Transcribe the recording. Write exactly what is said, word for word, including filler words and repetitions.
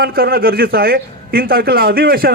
करणं गरजेचं आहे. तीन तारखेला अधिवेशन.